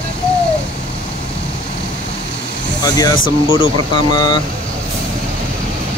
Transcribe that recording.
Bahagia Sembodo pertama.